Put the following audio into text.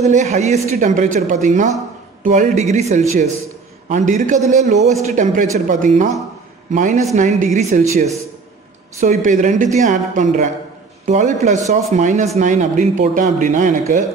இருக்கிறதுலே highest temperature பார்த்தீங்கன்னா 12 degree Celsius and இருக்கிறதுலே லோவஸ்ட் டெம்பரேச்சர் பார்த்தீங்கன்னா -9 degree Celsius. So இப்போ இது ரெண்டுத்தையும் ஆட் பண்ணுறேன். 12 plus of -9 அப்படின்னு போட்டேன் அப்படின்னா எனக்கு